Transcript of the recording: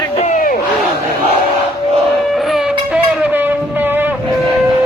রক্তের বন্যা।